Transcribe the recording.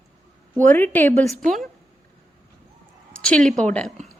1 table spoon chilli powder.